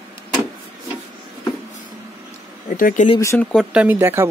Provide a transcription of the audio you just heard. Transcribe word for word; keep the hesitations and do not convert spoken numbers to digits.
এটার ক্যালিব্রেশন কোডটা আমি দেখাবো।